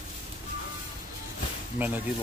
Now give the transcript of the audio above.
مناديل.